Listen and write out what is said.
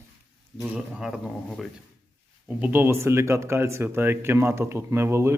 Дуже гарно горить. Убудова силікат кальцію, та як кімната тут невелика.